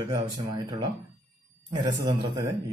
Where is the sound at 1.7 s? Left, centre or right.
Centre.